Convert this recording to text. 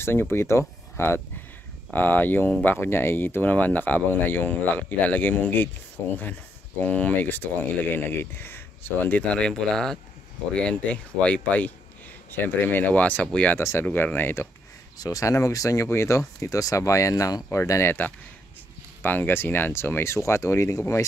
Nyo po ito at yung bakod niya ay ito naman nakaabang na yung ilalagay mong gate kung may gusto kang ilagay na gate. So andito na rin po lahat, kuryente, wifi. Syempre may nawasa po yata sa lugar na ito. So sana magustuhan nyo po ito dito sa bayan ng Urdaneta, Pangasinan. So may sukat, ulitin ko po, may